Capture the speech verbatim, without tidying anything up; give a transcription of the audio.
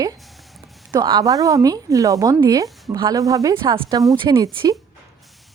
তো আবারও আমি লবণ দিয়ে ভালোভাবে শাঁসটা মুছে নিচ্ছি।